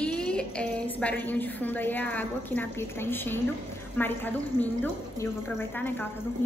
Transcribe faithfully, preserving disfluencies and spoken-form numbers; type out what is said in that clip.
E é, esse barulhinho de fundo aí é a água aqui na pia que tá enchendo. Mari tá dormindo e eu vou aproveitar, né, que ela tá dormindo.